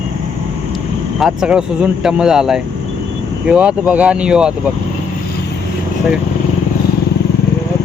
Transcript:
हात सगळा सुजून टम झालाय. यो हात बघा आणि यो हात बघ सगळं.